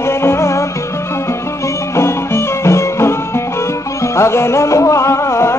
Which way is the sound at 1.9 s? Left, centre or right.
Left.